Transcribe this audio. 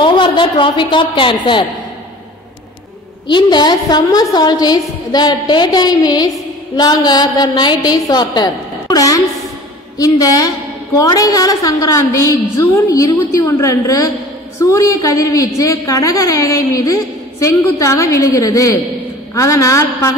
Over the Tropic of Cancer. In the summer solstice, the daytime is longer, the night is shorter. Students, இந்த கோடைகால Sankranti June 21 அன்று சூரிய கதிர்வீச்சு கடக ரேகை மீது செங்குத்தாக விழுகிறது. அதனால்